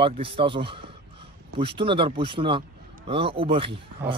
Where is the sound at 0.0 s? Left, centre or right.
Centre.